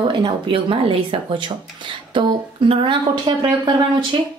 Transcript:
એના ઉપયોગમાં લઈ શકો છો. તો નરણા કોઠિયા પ્રયોગ કરવાનો છે.